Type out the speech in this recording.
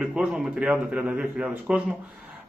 Κόσμο, με 30-32 χιλιάδες κόσμο.